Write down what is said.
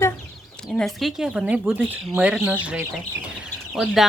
І наскільки вони будуть мирно жити. От.